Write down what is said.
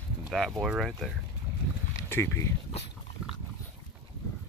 That boy right there. TP.